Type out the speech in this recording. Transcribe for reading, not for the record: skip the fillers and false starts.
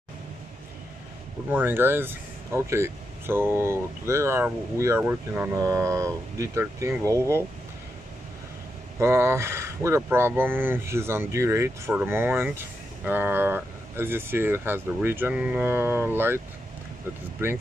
Good morning, guys. Okay, so today we are working on a D13 Volvo with a problem. He's on derate for the moment. As you see, it has the regen light that is blinking.